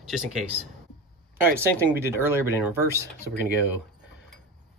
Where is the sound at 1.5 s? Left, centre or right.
Centre.